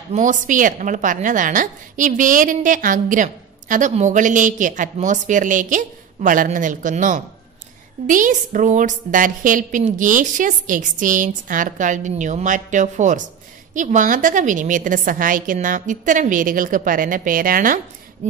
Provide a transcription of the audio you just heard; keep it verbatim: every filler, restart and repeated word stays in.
Atmosphere. നമ്മൾ പറഞ്ഞതാണ്, ഈ വേരിന്റെ അഗ്രം അത് മുകളിലേക്ക് അറ്റ്മോസ്ഫിയറിലേക്ക് വളർന്നു നിൽക്കുന്നു. These roots that help in gaseous exchange are called pneumatophores. ഈ വാതക വിനിമയത്തിന് സഹായിക്കുന്ന ഇത്തരം വേരുകൾക്ക് പറയുന്ന പേരാണ്.